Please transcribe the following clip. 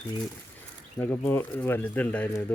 ഇതൊക്കെ ഇപ്പോൾ വലുതുണ്ടായിരുന്നു. ഇത്.